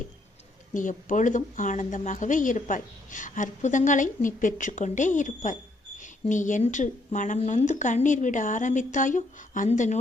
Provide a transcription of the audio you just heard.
நீ எப்பொழுதும் ஆனந்தமாகவே இருப்பாய். அற்புதங்களை நீ பெற்றுக்கொண்டே இருப்பாய். நீ என்று மனம் நொந்து கண்ணீர் விட ஆரம்பித்தாயோ அந்த